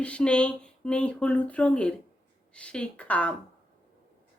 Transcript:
নেই, নেই হলুদ রঙের সেই খাম।